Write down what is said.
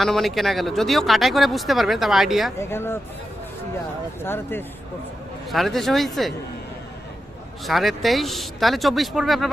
আনুমানিক কেনা গেল? যদিও কাটাই করে বুঝতে পারবেন, তবে আইডিয়া। এখানে 23.5 পড়ছে। 23.5 হয়েছে, 23.5, তাহলে 24 পড়বে আপনার।